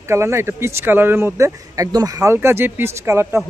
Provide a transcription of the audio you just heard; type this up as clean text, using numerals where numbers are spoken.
Colour না, এটা pitch কালারের মধ্যে, একদম হালকা যে পিচ কালারটা।